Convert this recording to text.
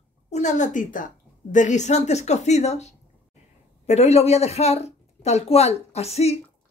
Una latita de guisantes cocidos, pero hoy lo voy a dejar tal cual, así.